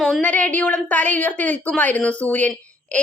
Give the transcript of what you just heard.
1.5 അടിയോളം തലയുയർത്തി നിൽക്കുമായിരുന്നു സൂര്യൻ.